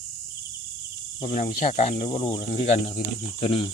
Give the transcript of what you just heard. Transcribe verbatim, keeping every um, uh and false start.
บ่เป็นนักวิชาการหรือบ่รู้คือกันนะพี่น้องตัวหนึง